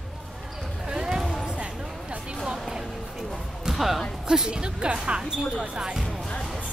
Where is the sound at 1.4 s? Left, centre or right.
Right.